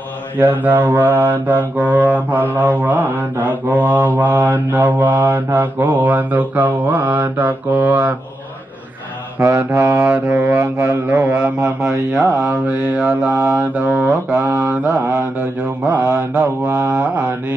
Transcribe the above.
ยสวัฑฒโก พลวัฑฒโก วัณณวัฑฒโก สุขวัฑฒโก sabbadā. Dukkharogabhayā verā sokā sattu cupaddavā